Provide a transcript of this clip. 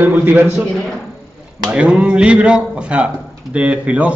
El multiverso? Es un libro, o sea, de filósofos.